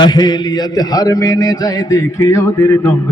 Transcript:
জাহেলিয়াত হার মেনে যায় দেখে ওদের।